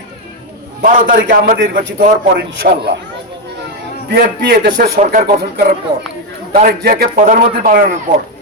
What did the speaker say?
12 তারিখে আমরা নির্বাচিত হওয়ার পর ইনশাল্লাহ বিএনপি এদেশের সরকার গঠন করার পর, তারেক জিয়াকে প্রধানমন্ত্রী বানানোর পর।